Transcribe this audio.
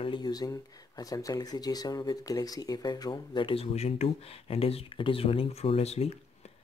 Currently using my Samsung Galaxy J7 with Galaxy A5 ROM, that is version 2, and it is running flawlessly.